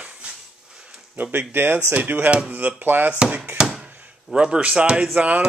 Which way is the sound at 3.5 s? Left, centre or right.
Centre.